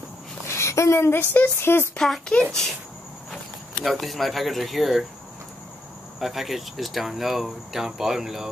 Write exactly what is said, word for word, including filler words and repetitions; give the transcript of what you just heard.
And then this is his package. No, this is my package right here. My package is down low, down bottom low.